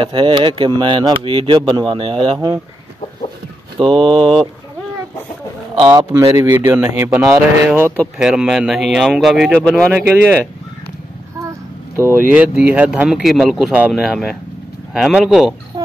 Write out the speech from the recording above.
थे कि मैं ना वीडियो बनवाने आया हूँ, तो आप मेरी वीडियो नहीं बना रहे हो तो फिर मैं नहीं आऊँगा वीडियो बनवाने के लिए। तो ये दी है धमकी मलकू साहब ने हमें, है मलकू?